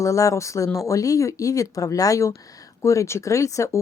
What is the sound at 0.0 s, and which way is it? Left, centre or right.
Speech, left.